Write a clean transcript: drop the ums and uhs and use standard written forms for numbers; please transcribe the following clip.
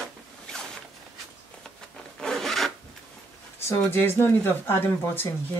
So there is no need of adding button here.